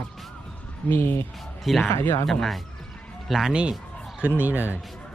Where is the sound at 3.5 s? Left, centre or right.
Right.